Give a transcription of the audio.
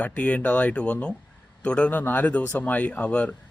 Cut ചെയ്യേണ്ടതായിട്ട് വന്നു. തുടർന്ന് 4 ദിവസമായി അവർ